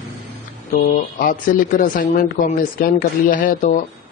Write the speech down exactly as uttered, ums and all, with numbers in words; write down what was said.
तो हाथ से लिखकर असाइनमेंट को हमने स्कैन कर लिया है। तो।